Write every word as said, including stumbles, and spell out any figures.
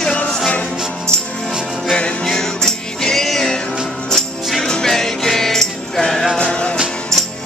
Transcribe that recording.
Your skin, then you begin to make it better.